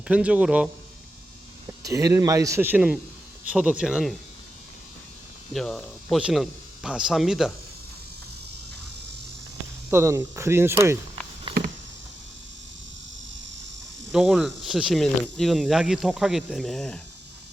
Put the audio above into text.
보편적으로 제일 많이 쓰시는 소독제는 보시는 바사미드 또는 크린소일, 요걸 쓰시면은 이건 약이 독하기 때문에.